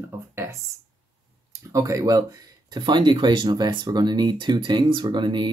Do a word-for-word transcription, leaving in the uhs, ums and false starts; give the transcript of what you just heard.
Of S. Okay, well, to find the equation of S, we're going to need two things. We're going to need